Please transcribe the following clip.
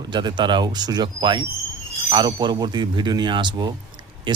যাতে তারাও সুযোগ পায়। আরও পরবর্তী ভিডিও নিয়ে আসবো।